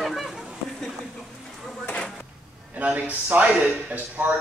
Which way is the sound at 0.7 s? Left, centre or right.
Centre.